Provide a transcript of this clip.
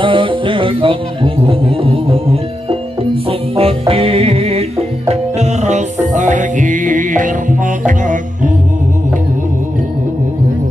Denganmu semakin deras air mataku.